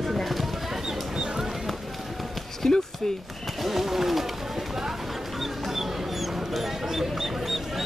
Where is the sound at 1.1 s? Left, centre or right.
Right.